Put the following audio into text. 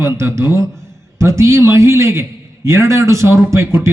ಪ್ರತಿ ಮಹಿಳೆಗೆ 2-2 ಸಾವಿರ ರೂಪಾಯಿ ಕೊಟ್ಟಿದ್ದಾರೆ.